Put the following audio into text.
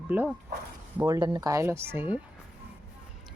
బోల్డన్ని కాయలు వస్తాయి.